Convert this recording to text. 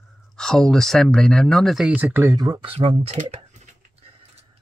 whole assembly. Now none of these are glued. Whoops, wrong tip.